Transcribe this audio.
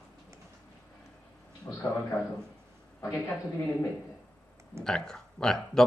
Ho scavalcato. Ma che cazzo ti viene in mente? Ecco, dopo.